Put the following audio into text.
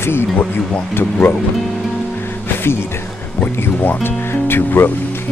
Feed what you want to grow. Feed what you want to grow.